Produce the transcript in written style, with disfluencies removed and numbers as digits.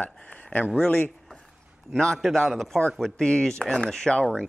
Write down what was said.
And really knocked it out of the park with these and the shower.